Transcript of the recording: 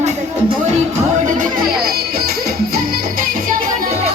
गोरी फोड.